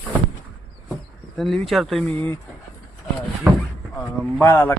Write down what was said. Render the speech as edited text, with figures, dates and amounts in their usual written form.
त्यांनी विचारतोय मी बाळाला.